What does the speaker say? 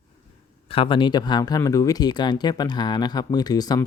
ครับวันนี้จะพาท่านมาดูวิธีการแก้ปัญหานะครับ มือถือซัม